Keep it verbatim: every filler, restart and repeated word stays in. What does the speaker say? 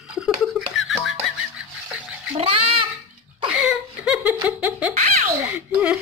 Berat. Ay.